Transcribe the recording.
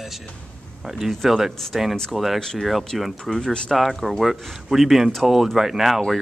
Last year. Right, do you feel that staying in school that extra year helped you improve your stock, or what are you being told right now where